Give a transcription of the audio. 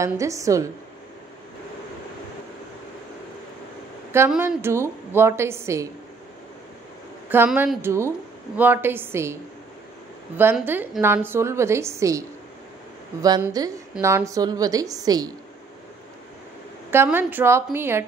வந்து சொல். Come and do what I say. Come and do what I say. வந்து நான் சொல்வதை செய். வந்து நான் சொல்வதை செய். Come and drop me at.